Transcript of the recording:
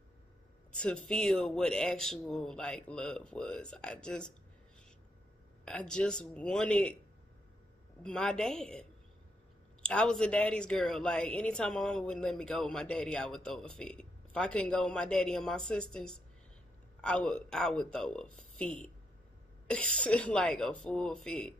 to feel what actual like love was. I just wanted my dad. I was a daddy's girl. Like, anytime my mama wouldn't let me go with my daddy, I would throw a fit. If I couldn't go with my daddy and my sisters, I would throw a fit. Like a full fit.